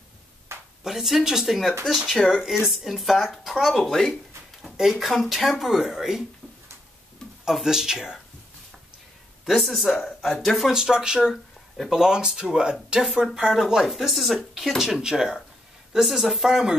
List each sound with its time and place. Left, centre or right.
0.5 s a sound: right
0.8 s speech: centre
4.1 s speech: centre
7.5 s speech: centre
9.5 s speech: centre
10.7 s speech: centre